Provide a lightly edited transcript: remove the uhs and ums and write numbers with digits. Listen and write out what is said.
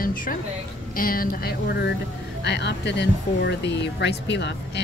And shrimp, and I opted in for the rice pilaf.